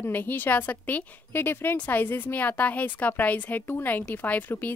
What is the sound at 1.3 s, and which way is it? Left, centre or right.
Speech, left.